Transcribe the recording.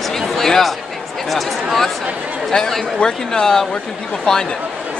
New flavors to things. It's just awesome to play with. Where can people find it?